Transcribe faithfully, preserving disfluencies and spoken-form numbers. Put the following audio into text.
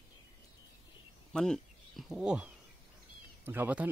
มันโอ้ มันเขาว่าท่าน